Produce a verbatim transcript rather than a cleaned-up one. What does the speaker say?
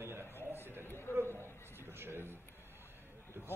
Moyen France, c'est-à-dire le grand steeplechase. De grand.